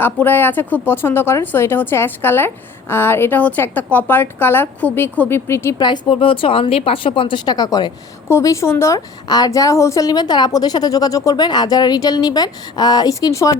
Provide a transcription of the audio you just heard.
আপুরাই আছে খুব পছন্দ করেন। সো এটা হচ্ছে অ্যাশ কালার, আর এটা হচ্ছে একটা কপার্ট কালার, খুবই খুবই প্রিটি। প্রাইস পড়বে হচ্ছে অনলি 550 টাকা করে, খুবই সুন্দর। আর যারা হোলসেল নেবেন তারা আপুদের সাথে যোগাযোগ করবেন, আর যারা রিটেল নেবেন স্ক্রিনশট।